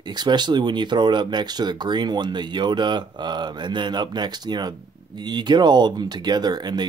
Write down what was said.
Especially when you throw it up next to the green one, the Yoda, and then up next, you know, you get all of them together and they